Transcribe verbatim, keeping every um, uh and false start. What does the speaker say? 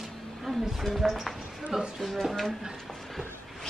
Hi, Miss River. Mister River.